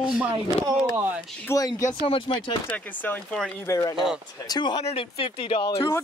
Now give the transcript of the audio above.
Oh my gosh. Blaine, guess how much my Tech Deck is selling for on eBay right now? Huh. $250.